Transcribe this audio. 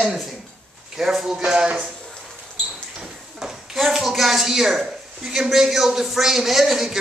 Anything. Careful, guys. Careful, guys, here. You can break all the frame, everything can.